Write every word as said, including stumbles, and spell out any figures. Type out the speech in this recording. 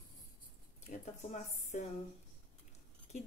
Já tá fumaçando. Que